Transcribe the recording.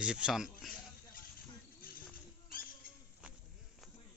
Reception.